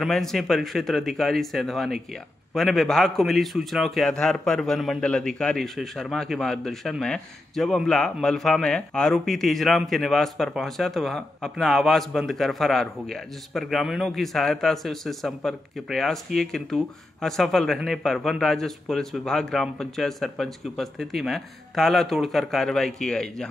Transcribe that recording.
धर्मेंद्र सिंह परिक्षेत्र अधिकारी सेंधवा ने किया। वन विभाग को मिली सूचनाओं के आधार पर वन मंडल अधिकारी श्री शर्मा के मार्गदर्शन में जब अमला मलफा में आरोपी तेजराम के निवास पर पहुंचा तो वह अपना आवास बंद कर फरार हो गया, जिस पर ग्रामीणों की सहायता से उससे संपर्क के प्रयास किए, किंतु असफल रहने पर वन राजस्व पुलिस विभाग ग्राम पंचायत सरपंच की उपस्थिति में ताला तोड़कर कार्रवाई की गई।